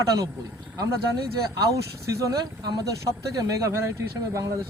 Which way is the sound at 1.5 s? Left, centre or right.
Right.